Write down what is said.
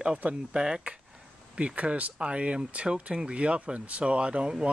Oven back because I am tilting the oven, so I don't want.